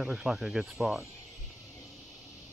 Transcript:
That looks like a good spot.